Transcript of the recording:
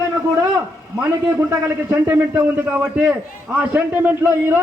కూడా మనకి గుంటకలకి సెంటిమెంట్ ఉంది కాబట్టి ఆ సెంటిమెంట్ లో ఈ రోజు.